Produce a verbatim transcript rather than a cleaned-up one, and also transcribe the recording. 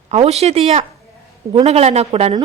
ಔಷಧೀಯ ಗುಣಗಳನ್ನು ಕೂಡ.